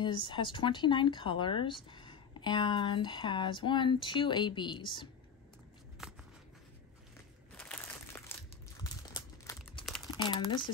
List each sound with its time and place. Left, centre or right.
0.0 s speech: centre
6.0 s a sound: centre
7.5 s crumpling: centre